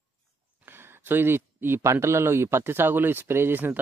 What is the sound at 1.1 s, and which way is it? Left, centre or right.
Speech, right.